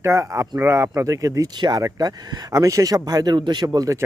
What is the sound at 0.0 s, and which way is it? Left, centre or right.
Speech, right.